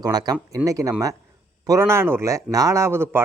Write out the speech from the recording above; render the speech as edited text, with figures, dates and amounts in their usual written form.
வணக்கம். இன்றைக்கி நம்ம புறநானூரில் நாலாவது.